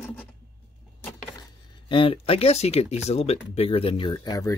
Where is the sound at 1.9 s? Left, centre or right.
Left.